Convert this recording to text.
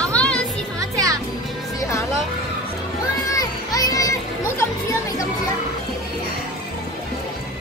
媽媽試同一隻啊？試下啦。喂喂喂喂，唔好撳住啊，未撳住啊！